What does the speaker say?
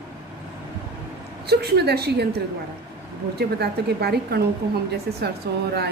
सूक्ष्मदर्शी यंत्र द्वारा भोज्य पदार्थों के बारीक कणों को हम जैसे सरसों, राई।